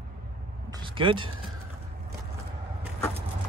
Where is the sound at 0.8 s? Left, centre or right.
Centre.